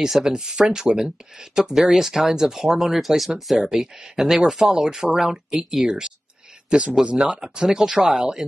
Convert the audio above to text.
French women took various kinds of hormone replacement therapy, and they were followed for around 8 years. This was not a clinical trial in